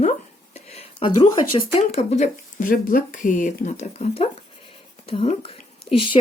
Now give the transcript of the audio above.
А друга частинка буде вже блакитна така, так? Так. І ще